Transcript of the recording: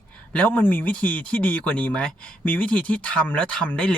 แล้วมันมีวิธีที่ดีกว่านี้ไหมมีวิธีที่ทำแล้วทำได้เร็ว